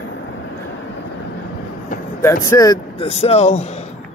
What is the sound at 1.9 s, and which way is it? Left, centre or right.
Vehicle, left.